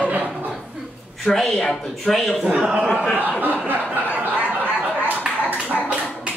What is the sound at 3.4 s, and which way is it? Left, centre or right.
Chuckle, right.